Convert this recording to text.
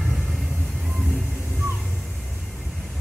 (no speech)